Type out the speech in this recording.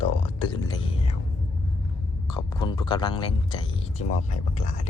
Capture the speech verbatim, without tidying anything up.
ต่อตื่นแล้ว ขอบคุณทุกกำลังแรงใจที่มอบให้บักหลา